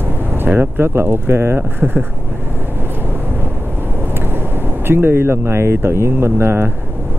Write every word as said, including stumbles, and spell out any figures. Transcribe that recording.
Sẽ rất rất là ok á. Chuyến đi lần này tự nhiên mình à,